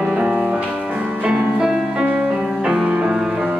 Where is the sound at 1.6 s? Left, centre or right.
Centre.